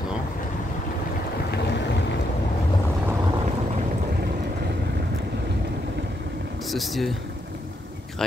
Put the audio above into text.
So. Das ist die.